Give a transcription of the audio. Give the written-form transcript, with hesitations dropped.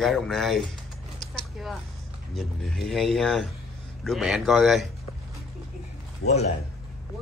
Gái Đồng Nai. Sắc chưa? Nhìn hay hay ha. Đưa mẹ anh coi coi. Quá là.